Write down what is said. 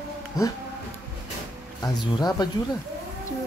Hah? Azura apa Jura?